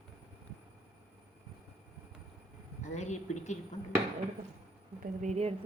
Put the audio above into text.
അതായത് പിടിച്ചിരിപ്പുണ്ട്. എടുക്കാം. ഇപ്പം ഇത് വീഡിയോ എടുത്ത്.